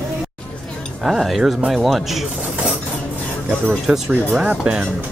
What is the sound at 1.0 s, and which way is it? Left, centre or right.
Speech, centre.